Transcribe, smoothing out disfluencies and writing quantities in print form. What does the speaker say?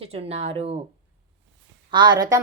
ఆ వ్రతం.